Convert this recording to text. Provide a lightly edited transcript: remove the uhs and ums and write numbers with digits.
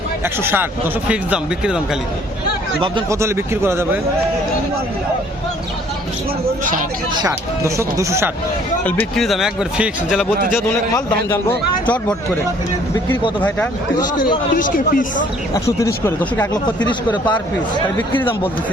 160। দর্শক, ফিক্স দাম, বিক্রির দাম খালি। ভাবছেন কত হলে বিক্রি করা যাবে? 60। দর্শক, 260 খালি বিক্রির দাম, একবার ফিক্স। যেটা বলতে যেহেতু অনেক মাল, দাম জানবো চটবট করে। বিক্রি কত ভাইটা? 30 করে, 30 করে পিস। 130 করে। দর্শক, 1,30,000 করে পার পিস, খালি বিক্রির দাম বলতেছি।